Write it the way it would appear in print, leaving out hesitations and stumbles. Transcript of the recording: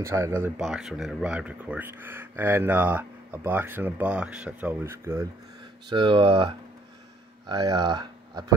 Inside another box when it arrived, of course. And a box in a box, that's always good. So I put